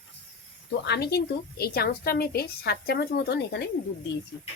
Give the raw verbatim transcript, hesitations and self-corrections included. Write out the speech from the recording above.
তো আমি কিন্তু এই চামচটা মেপে সাত চামচ মতন এখানে দুধ দিয়েছি।